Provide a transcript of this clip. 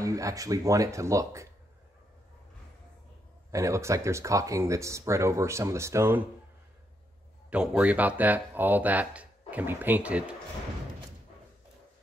You actually want it to look. And it looks like there's caulking that's spread over some of the stone. Don't worry about that. All that can be painted.